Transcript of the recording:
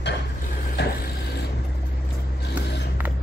(no speech)